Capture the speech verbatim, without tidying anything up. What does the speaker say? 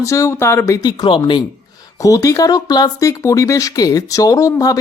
তার ব্যতিক্রম নেই। ক্ষতিকারক প্লাস্টিক পরিবেশকে চরমভাবে।